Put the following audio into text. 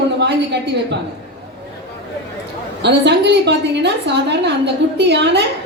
ஒன்று வாங்கி கட்டி வைப்பாங்க. அந்த சங்கிலி பார்த்தீங்கன்னா சாதாரண அந்த குட்டி யானை.